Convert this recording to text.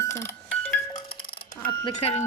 Atlı karınca.